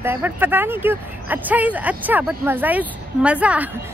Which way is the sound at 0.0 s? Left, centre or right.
Centre.